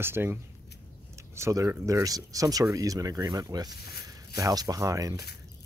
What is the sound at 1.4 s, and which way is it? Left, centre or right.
Speech, right.